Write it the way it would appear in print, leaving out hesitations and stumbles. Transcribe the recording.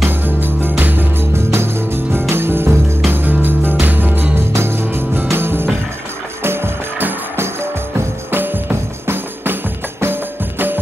(no speech)